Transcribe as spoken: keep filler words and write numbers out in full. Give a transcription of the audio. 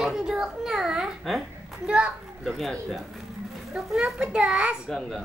Endoknya. Eh? Endok. Endoknya ada. Endoknya pedas. Enggak, enggak.